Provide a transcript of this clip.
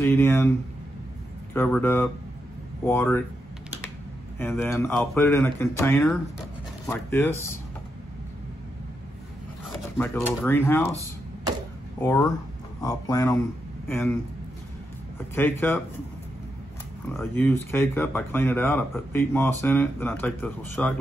Seed in, cover it up, water it, and then I'll put it in a container like this, make a little greenhouse, or I'll plant them in a K-cup, a used K-cup. I clean it out, I put peat moss in it, then I take this little shot